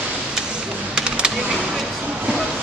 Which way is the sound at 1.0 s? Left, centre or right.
Centre.